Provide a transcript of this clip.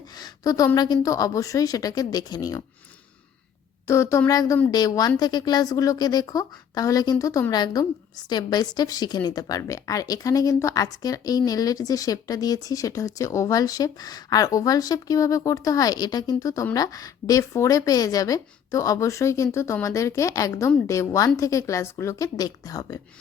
তো তোমরা কিন্তু অবশ্যই সেটাকে দেখে নিও। তো তোমরা একদম ডে 1 থেকে ক্লাসগুলোকে দেখো, তাহলে কিন্তু তোমরা একদম step by step শিখে নিতে পারবে। আর এখানে কিন্তু আজকের এই নেলের যে শেপটা দিয়েছি সেটা হচ্ছে ওভাল শেপ। আর ওভাল শেপ কিভাবে করতে হয় এটা কিন্তু তোমরা ডে 4-এ পেয়ে যাবে। তো অবশ্যই কিন্তু তোমাদেরকে একদম ডে 1 থেকে ক্লাসগুলোকে দেখতে হবে।